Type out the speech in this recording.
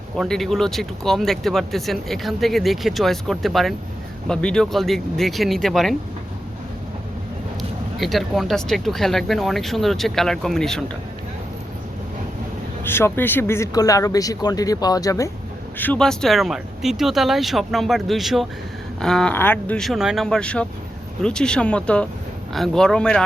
কোয়ান্টিটিগুলো হচ্ছে একটু কম দেখতে পারতেছেন, এখান থেকে দেখে চয়েস করতে পারেন বা ভিডিও কল দিয়ে দেখে নিতে পারেন। এটার কন্ট্রাস্টটা একটু খেয়াল রাখবেন, অনেক সুন্দর হচ্ছে কালার কম্বিনেশনটা। শপে এসে ভিজিট করলে আরও বেশি কোয়ান্টিটি পাওয়া যাবে। সুবাস্তু অ্যারোমার তৃতীয় তলায়, শপ নাম্বার 208, 209 নম্বর শপ। রুচিসম্মত গরমের।